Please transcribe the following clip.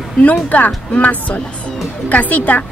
Nunca más solas. Casita.